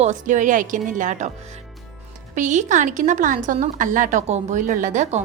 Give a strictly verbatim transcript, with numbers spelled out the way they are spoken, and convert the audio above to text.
പോസ്റ്റിൽ വഴി അയക്കുന്നില്ല കേട്ടോ. അപ്പോൾ ഈ കാണിക്കുന്ന പ്ലാന്റ്സ് ഒന്നും അല്ല കേട്ടോ കോംബോയിലുള്ളത്.